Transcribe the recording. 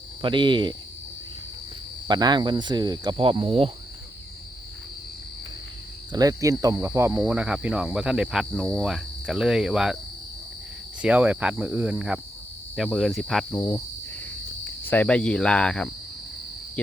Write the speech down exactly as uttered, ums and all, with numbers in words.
พอดี ป้านางเพิ่นซื้อกระเพาะหมู ก็เลยกินต้มกระเพาะหมูนะครับ พี่น้องบ่ทันได้ผัดหนูอ่ะก็เลยว่า เสียไว้ผัดมื้ออื่นครับเดี๋ยวมื้ออื่นสิผัดหนู ใส่ใบยี่หร่าครับ